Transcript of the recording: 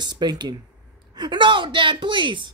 Spanking. No, Dad, please!